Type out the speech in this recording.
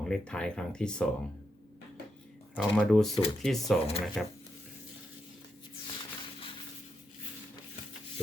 เลขท้ายครั้งที่ 2 เรามาดูสูตรที่ 2 นะครับ